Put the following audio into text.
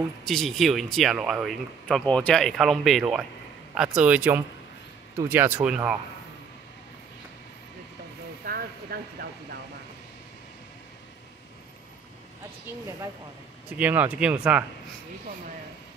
只是去予𪜶食落来，予𪜶全部遮下跤拢买落来，啊，做彼种度假村吼。这间哦，这间有啥？